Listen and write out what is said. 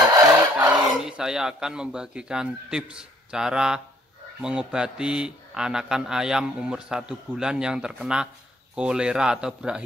Oke, kali ini saya akan membagikan tips cara mengobati anakan ayam umur 1 bulan yang terkena kolera atau brak.